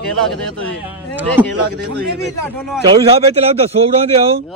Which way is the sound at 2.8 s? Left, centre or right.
Centre.